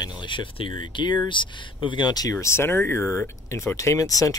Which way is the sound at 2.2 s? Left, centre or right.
Left.